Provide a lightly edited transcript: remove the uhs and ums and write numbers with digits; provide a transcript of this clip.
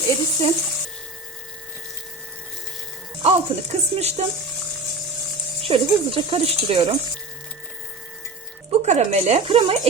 Erisin. Altını kısmıştım. Şöyle hızlıca karıştırıyorum. Bu karamele kremayı.